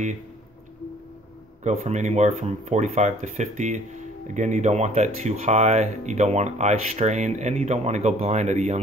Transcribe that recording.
Go from anywhere from 45 to 50. Again, you don't want that too high, you don't want eye strain, and you don't want to go blind at a young